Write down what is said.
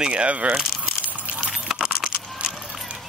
Ever.